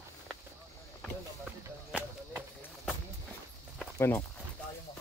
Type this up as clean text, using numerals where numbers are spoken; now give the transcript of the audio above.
Bueno.